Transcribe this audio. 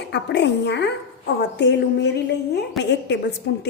આપણે અહીંયા તેલ ઉમેરી લઈએ. 1 ટેબલ સ્પૂન.